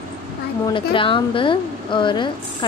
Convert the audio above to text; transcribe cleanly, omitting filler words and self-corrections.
3 கிராம்பு, ஒரு.